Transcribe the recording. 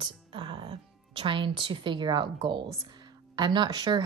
trying to figure out goals. I'm not sure.